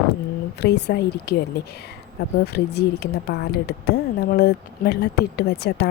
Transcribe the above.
ഫ്രീസായിരിക്കുമല്ലേ. അപ്പോൾ ഫ്രിഡ്ജിൽ ഇരിക്കുന്ന പാലെടുത്ത് നമ്മൾ വെള്ളത്തിട്ട് വെച്ചാൽ.